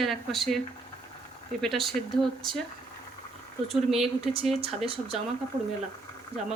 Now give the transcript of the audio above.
আর এক পাশে পেঁপেটা সেদ্ধ হচ্ছে। প্রচুর মেঘ উঠেছে, ছাদে সব জামা কাপড় মেলা, জামা।